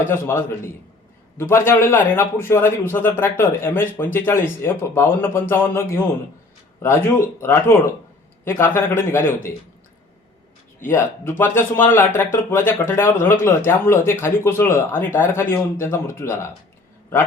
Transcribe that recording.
सुमारास घडली. दुपारच्या वेळेला रेणापूर शहरातील उसाचा tractor MH 45 F 5255 घेऊन राजू राठोड हे कारखान्याकडे निघाले होते. या दुपारच्या सुमाराला ट्रॅक्टर पुलाच्या कठड्यावर धडकलं, त्यामुळं ते खाली कोसळलं आणि टायर खाली येऊन त्यांचा मृत्यू झाला.